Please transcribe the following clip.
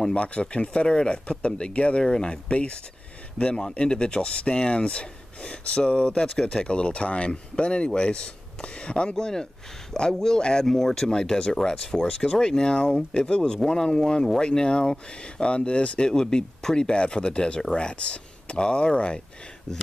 One box of Confederate. I've put them together and I've based them on individual stands. So that's going to take a little time. But anyways, I will add more to my Desert Rats force, because right now, if it was one-on-one right now on this, it would be pretty bad for the Desert Rats. All right.